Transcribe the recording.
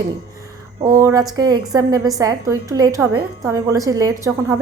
ওর আজকে এক্সাম নেবে স্যার, তো একটু লেট হবে, তো আমি বলেছি লেট যখন হবে।